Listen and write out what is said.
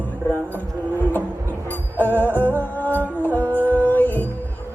รัก เอย